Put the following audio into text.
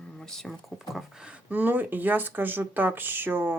Восемь кубків. Ну, я скажу так, що.